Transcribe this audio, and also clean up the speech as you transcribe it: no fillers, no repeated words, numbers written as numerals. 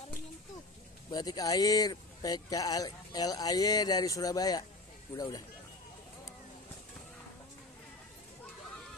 Batik Air PKLAY dari Surabaya. Udah.